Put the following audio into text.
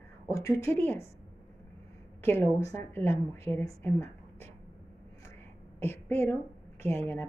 o chucherías que lo usan las mujeres en mapuche. Espero que hayan